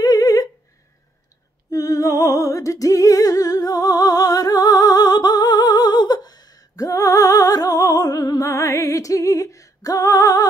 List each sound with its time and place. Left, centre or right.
0.0 s a sound: left
1.7 s music: left
6.8 s music: left